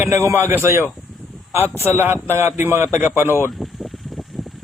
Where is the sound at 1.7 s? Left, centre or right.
Right.